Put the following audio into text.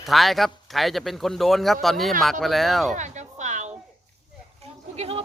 ท้ายครับใครจะเป็นคนโดนครับ ตอนนี้หมักไปแล้ว จะฟาว กูกินเขา